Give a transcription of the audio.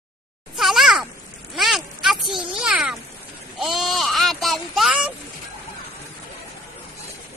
سلام، من اصیلی‌یم. اردبیلدن.